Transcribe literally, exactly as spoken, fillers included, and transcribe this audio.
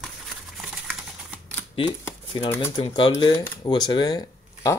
Y finalmente un cable U S B A.